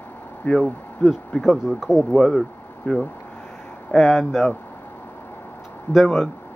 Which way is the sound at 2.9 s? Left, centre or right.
Left.